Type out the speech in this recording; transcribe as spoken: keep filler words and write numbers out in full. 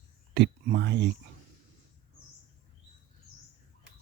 ติดไม้อีก